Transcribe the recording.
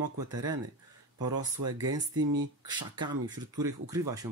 Podmokłe tereny, porosłe gęstymi krzakami, wśród których ukrywa się